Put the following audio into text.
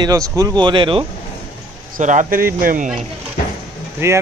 ఈరోజు స్కూల్కి పోలేరు. సో రాత్రి మేము 300.